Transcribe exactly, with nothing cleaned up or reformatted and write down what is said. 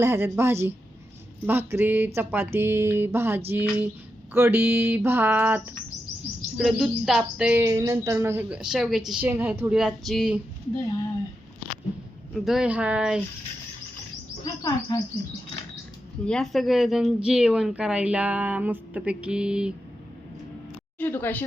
ह्याच्यात भाजी, भाकरी, चपाती, भाजी, कढी, भात. इकडे दूध तापतंय. नंतर न शेवग्याची शेंग आहे थोडी रातची. दही हाय. या सगळेजण जेवण करायला मस्तपैकी. तू काय?